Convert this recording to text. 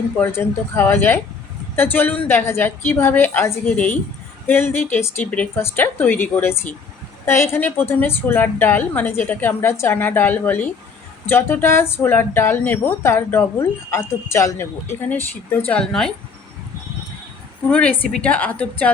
পর্যন্ত খাওয়া যায়। তা চলুন দেখা যাক কীভাবে আজকের এই হেলদি টেস্টি ব্রেকফাস্টটা তৈরি করেছি। তাই এখানে প্রথমে ছোলার ডাল, মানে যেটাকে আমরা চানা ডাল বলি, যতটা ছোলার ডাল নেব তার ডবল আতপ চাল নেব। এখানে সিদ্ধ চাল নয়, পুরো রেসিপিটা আতপ চাল।